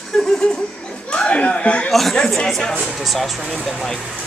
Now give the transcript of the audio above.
Testosterone in, then like.